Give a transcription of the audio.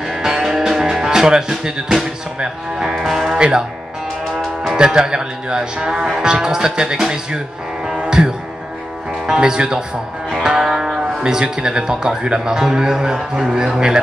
Sur la jetée de Trouville-sur-Mer. Et là, derrière les nuages, j'ai constaté avec mes yeux purs, mes yeux d'enfant, mes yeux qui n'avaient pas encore vu la mort. Paul le RER, Paul le RER. Et la